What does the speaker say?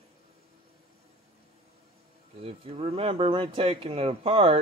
Because if you remember when taking it apart,